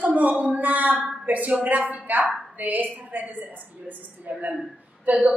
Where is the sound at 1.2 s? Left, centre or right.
Right.